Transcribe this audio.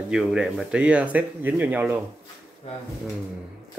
Giường đệm mà Trí xếp dính vô nhau luôn. Vâng. Ừ.